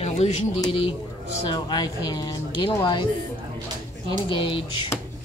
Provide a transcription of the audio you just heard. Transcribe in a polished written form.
An Illusion Deity, so I can gain a life, gain a gauge.